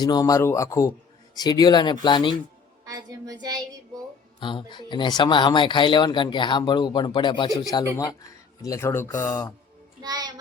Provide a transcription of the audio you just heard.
આજનું અમારું આખું શેડ્યુલ અને પ્લાનિંગ. આજે મજા આવી બહુ. હા, અને સમય હમાય ખાઈ લેવાનું, કારણ કે સાંભળવું પણ પડે પાછું ચાલુમાં, એટલે થોડુંક. ના.